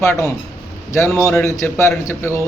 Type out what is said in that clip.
పాఠం జగన్మోహన్ రెడ్డికి చెప్పారని చెప్పి.